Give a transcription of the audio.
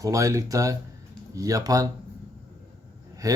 Kolaylıkla yapan.